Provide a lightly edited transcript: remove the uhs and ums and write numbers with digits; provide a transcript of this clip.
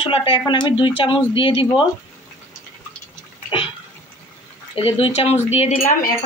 মশলাটা এখন আমি 2 চামচ দিয়ে দিব। এই যে 2 চামচ দিয়ে দিলাম। এখন।